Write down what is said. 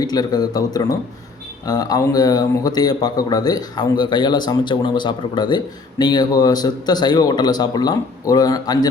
வீட்டில் இருக்கிறத தவிர்த்துடணும். அவங்க முகத்தையே பார்க்கக்கூடாது. அவங்க கையால் சமைச்ச உணவை சாப்பிடக்கூடாது. நீங்கள் சுத்த சைவ ஹோட்டலில் சாப்பிட்லாம். ஒரு 5.